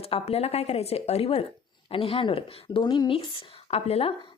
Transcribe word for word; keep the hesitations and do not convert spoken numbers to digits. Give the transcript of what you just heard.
आपल्याला काय करायचं आहे, अरीवर्क आणि हँडवर्क दोन्ही मिक्स आपल्याला.